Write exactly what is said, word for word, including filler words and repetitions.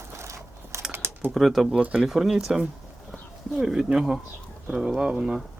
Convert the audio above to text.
Покрита була каліфорнійцем, ну і від нього привела вона.